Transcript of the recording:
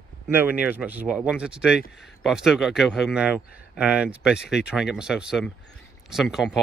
Nowhere near as much as what I wanted to do, but I've still got to go home now and basically try and get myself some compost.